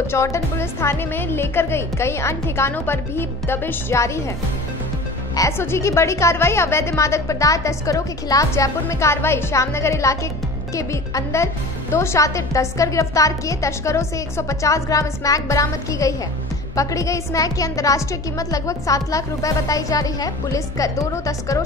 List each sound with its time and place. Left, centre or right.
0.0 s a woman's voice: left
5.6 s a woman's voice: left